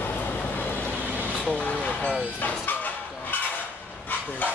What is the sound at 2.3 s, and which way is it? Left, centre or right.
Vehicle, left.